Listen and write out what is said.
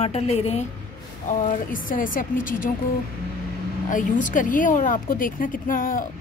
टमाटर ले रहे हैं और इस तरह से अपनी चीज़ों को यूज़ करिए और आपको देखना कितना।